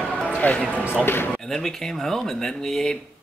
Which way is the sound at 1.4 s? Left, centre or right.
Centre.